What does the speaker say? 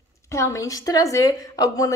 Realmente trazer alguma